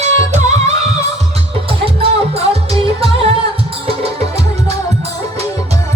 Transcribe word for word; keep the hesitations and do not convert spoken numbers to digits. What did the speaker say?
গো, কেন প্রতিবাদ, কেন প্রতিবাদ?